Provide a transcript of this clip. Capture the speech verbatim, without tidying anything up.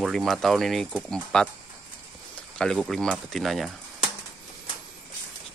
Umur lima tahun ini kuk empat kali kuk lima betinanya.